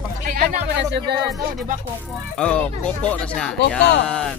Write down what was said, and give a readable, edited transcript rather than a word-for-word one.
Ay, anak mo na siya, oh, di ba, Coco? Oh, Coco na siya. Coco. Yan.